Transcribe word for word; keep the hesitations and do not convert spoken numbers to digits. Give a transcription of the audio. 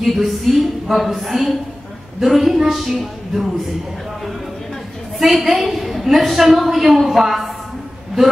Дідусі, бабусі, дорогі наші друзі. В цей день ми вшановуємо вас,